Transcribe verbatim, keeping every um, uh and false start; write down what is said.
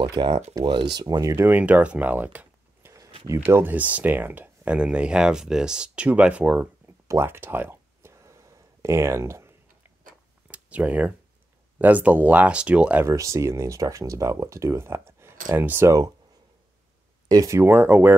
Look at was when you're doing Darth Malak, you build his stand, and then they have this two by four black tile. And it's right here. That's the last you'll ever see in the instructions about what to do with that. And so if you weren't aware